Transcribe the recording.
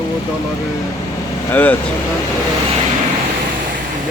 Odaları. Evet. Ondan sonra.